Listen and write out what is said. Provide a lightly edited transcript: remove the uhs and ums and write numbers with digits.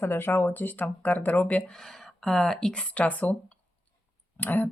Leżało gdzieś tam w garderobie x czasu.